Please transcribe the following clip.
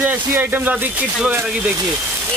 ऐसी आइटम्स आती है किड्स वगैरह की, देखिए।